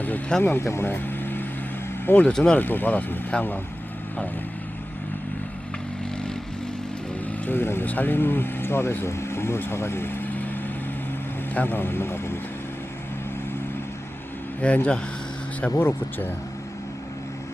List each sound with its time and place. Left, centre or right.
0.0 s speech: left
0.4 s speech: left; by 2.6 s centre
2.6 s speech: left
7.3 s speech: left
14.6 s speech: centre
15.8 s speech: left